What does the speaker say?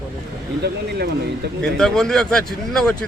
ఇంతకుముందు ఒకసారి చిన్నగా వచ్చింది.